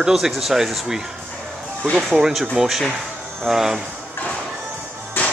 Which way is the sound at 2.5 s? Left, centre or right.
Centre.